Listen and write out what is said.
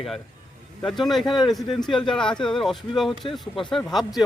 যার জন্য এখানে রেসিডেন্সিয়াল যারা আছে তাদের অসুবিধা হচ্ছে। সুপার স্যার ভাবছে।